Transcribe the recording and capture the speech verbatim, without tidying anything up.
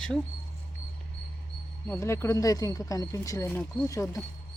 మొదలు ఎక్కడుందో అయితే ఇంకా కనిపించలేదు నాకు, చూద్దాం.